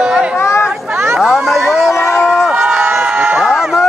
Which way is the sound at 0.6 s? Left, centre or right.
Centre.